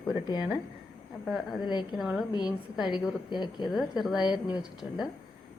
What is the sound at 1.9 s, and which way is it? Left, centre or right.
Speech, centre.